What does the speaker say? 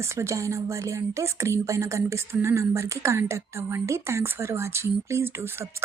లో జాయిన్ అవ్వాలి అంటే స్క్రీన్ పైన కనిపిస్తున్న నంబర్కి కాంటాక్ట్ అవ్వండి. Thanks for watching. Please do subscribe.